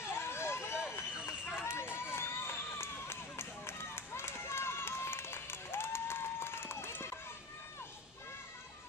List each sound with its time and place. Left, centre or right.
0.0 s a sound: left
1.4 s run: left
1.7 s run: left